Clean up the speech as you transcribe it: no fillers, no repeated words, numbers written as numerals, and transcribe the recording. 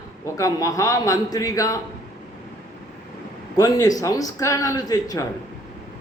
ఒక మహామంత్రిగా కొన్ని సంస్కరణలు తెచ్చాడు.